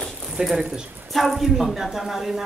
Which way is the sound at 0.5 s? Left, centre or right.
Centre.